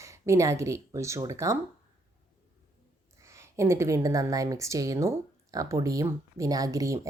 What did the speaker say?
വിനാഗിരി ഒഴിച്ചു കൊടുക്കാം. എന്നിട്ട് വീണ്ടും നന്നായി മിക്സ് ചെയ്യുന്നു. ആ പൊടിയും വിനാഗിരിയും.